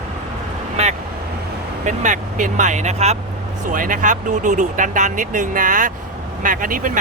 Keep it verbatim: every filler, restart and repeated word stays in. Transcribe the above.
แม็ก เป็นแม็กเปลี่ยนใหม่นะครับ สวยนะครับ ดูดูดุดันดันๆนิดนึงนะ แม็กอันนี้เป็น